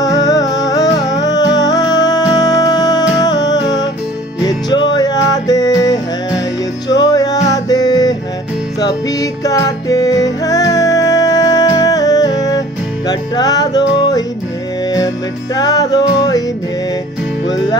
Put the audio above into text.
ये जो यादें हैं, ये जो यादें हैं, सभी काटे हैं। कटा दो इन्हें, मिटा दो इन्हें, भुला।